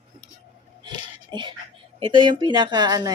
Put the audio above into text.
Ito yung pinaka ano.